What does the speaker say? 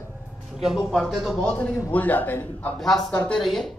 क्योंकि हम लोग पढ़ते तो बहुत है लेकिन भूल जाते हैं, लेकिन अभ्यास करते रहिए।